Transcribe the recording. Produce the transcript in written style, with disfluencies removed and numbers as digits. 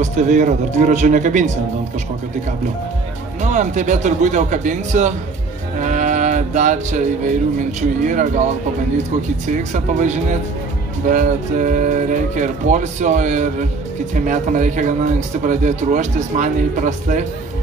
Pas tave yra, dar dviračio nekabinsi ant kažkokio tai kablio. Nu, MTB turbūt jau kabinsiu. Dar čia įvairių minčių yra, gal pabandyt kokį CX-ą pavažinėt, bet reikia ir poilsio, ir kitiem metam reikia gana anksti pradėt ruoštis, man neįprastai.